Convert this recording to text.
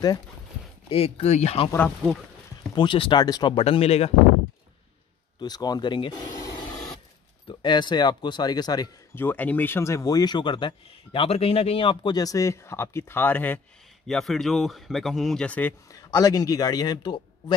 एक यहाँ पर आपको push start stop button मिलेगा, तो इसको ऑन करेंगे तो ऐसे आपको सारे के सारे जो एनिमेशंस है वो ये शो करता है। यहाँ पर कहीं ना कहीं आपको जैसे आपकी थार है या फिर जो मैं कहूँ जैसे अलग इनकी गाड़ी है तो।